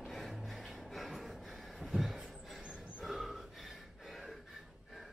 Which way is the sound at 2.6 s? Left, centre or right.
Right.